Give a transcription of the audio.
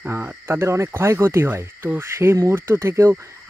তাদের অনেক ক্ষয়ক্ষতি হয়। তো সেই মুহূর্ত থেকেও।